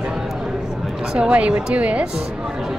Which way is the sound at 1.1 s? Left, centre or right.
Right.